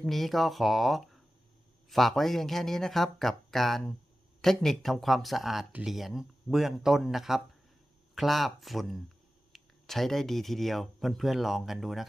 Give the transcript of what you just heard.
นี้ก็ขอ ฝากไว้เพียงแค่นี้นะครับกับการเทคนิคทำความสะอาดเหรียญเบื้องต้นนะครับ คราบฝุ่น ใช้ได้ดีทีเดียวเพื่อนๆลองกันดูนะ